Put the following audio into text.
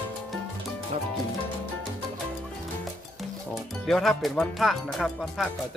รับกิ๋น เดี๋ยวถ้าเป๋นวันพระนะครับ วันพระก็จะ